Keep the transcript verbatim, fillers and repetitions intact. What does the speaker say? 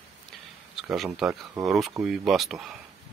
Скажем так, русскую вебасту.